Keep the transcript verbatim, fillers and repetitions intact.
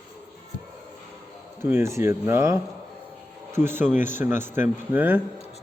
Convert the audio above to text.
Tu jest jedna. Tu są jeszcze następne.